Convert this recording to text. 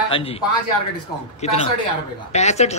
हाँ जी। 5,000 का डिस्काउंट, कितना? 65,000 रुपए का। 65।